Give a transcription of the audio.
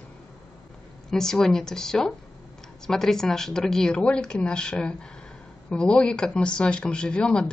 На сегодня это все. Смотрите наши другие ролики, наши влоги, как мы с сыночком живем, отдыхаем.